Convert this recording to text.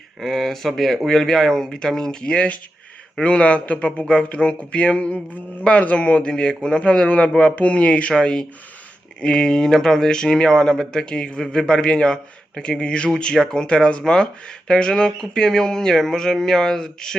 Sobie uwielbiają witaminki jeść. Luna to papuga, którą kupiłem w bardzo młodym wieku. Naprawdę Luna była pół mniejsza i naprawdę jeszcze nie miała nawet takiej wybarwienia, takiej żółci, jaką teraz ma. Także no kupiłem ją, nie wiem, może miała 3